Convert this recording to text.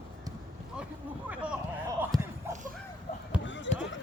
아니 뭐야?